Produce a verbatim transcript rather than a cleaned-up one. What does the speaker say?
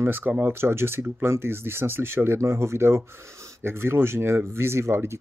Mě zklamal třeba Jesse Duplantis, když jsem slyšel jedno jeho video, jak vyloženě vyzývá lidi.